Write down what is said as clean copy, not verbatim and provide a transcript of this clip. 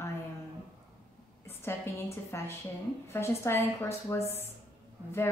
I am stepping into fashion. Fashion styling course was very